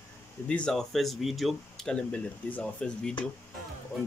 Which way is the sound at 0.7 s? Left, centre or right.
Centre.